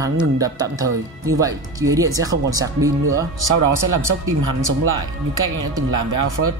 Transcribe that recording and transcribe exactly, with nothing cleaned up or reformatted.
Hắn ngừng đập tạm thời, như vậy ghế điện sẽ không còn sạc pin nữa. Sau đó sẽ làm sốc tim hắn sống lại như cách anh đã từng làm với Alfred.